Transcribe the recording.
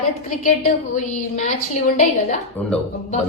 Bharat cricket ఈ మ్యాచ్లు ఉండయి కదా? ఉండవు.